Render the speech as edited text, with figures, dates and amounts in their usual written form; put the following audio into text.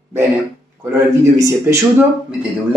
Bene, qualora il video vi sia piaciuto, mettete un